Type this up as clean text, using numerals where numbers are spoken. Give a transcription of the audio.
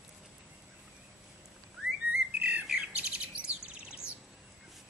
(no speech)